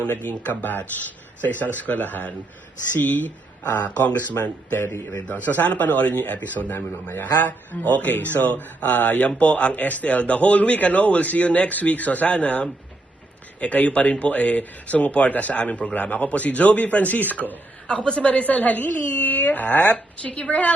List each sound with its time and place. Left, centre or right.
0.3 s speech: left
9.4 s speech: left
11.7 s speech: left
17.8 s speech: left
19.9 s speech: left